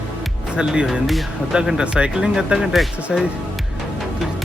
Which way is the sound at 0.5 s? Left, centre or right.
Centre.